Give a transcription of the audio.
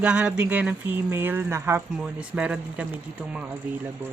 Naghahanap din kayo ng female na half moon is meron din kami ditong mga available.